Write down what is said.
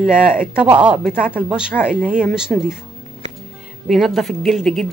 الطبقة بتاعه البشرة اللي هي مش نظيفة، بينظف الجلد جدا.